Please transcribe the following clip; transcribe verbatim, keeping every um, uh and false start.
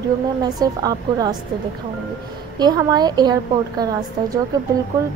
Video में मैं सिर्फ आपको रास्ते दिखाऊंगी। ये हमारे एयरपोर्ट का रास्ता है जो कि बिल्कुल।